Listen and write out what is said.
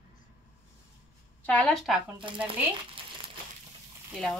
చాలా స్టాక్ ఉంటుందండి. ఇలా.